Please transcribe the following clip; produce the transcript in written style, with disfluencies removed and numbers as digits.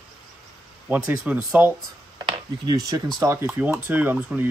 1 teaspoon of salt. You can use chicken stock if you want to. I'm just going to